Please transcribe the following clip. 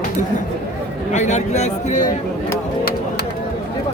Ay, nargile ice cream.